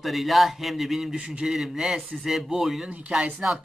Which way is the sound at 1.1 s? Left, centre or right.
Right.